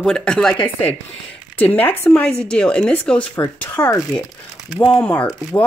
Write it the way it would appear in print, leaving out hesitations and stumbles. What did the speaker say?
Like I said, to maximize the deal, and this goes for Target, Walmart,